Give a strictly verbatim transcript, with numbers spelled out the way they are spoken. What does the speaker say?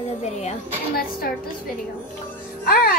The video. And let's start this video. Alright.